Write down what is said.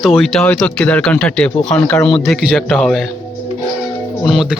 তো ওইটা হয়তো কেদারকান্ঠা টেপ, ওখানকার মধ্যে কিছু একটা হবে, ওর মধ্যে।